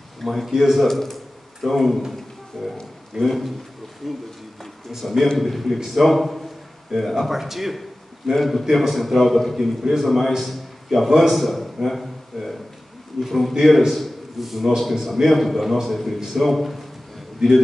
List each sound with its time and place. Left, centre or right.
0.2 s a man's voice: centre
0.8 s a man's voice: centre
17.4 s speech: centre